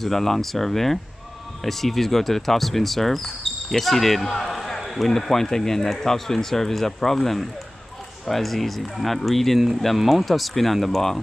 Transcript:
With a long serve there. Let's see if he's going to the topspin serve. Yes, he did. Win the point again. That topspin serve is a problem for Azzizi. Not reading the amount of spin on the ball.